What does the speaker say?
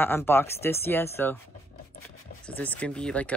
Unboxed this yet, so this can be like an